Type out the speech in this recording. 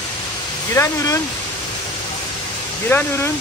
Giren ürün.